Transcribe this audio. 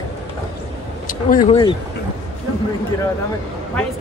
हुई हुई गिरा था मैं।